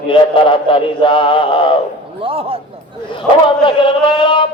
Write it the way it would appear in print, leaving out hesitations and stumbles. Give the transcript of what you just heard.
তাড়াতাড়ি যাও। আমার।